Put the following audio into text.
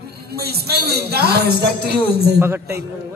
म्हैस नाही होईल का? म्हैस डाक तुझी होऊन जाईल.